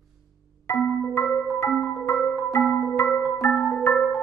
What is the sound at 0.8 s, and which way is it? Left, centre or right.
Marimba, centre.